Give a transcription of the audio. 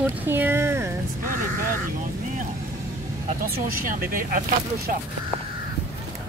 Good here. Est-ce que les codes, ils vont venir? Attention au chien, bébé, attrape le chat.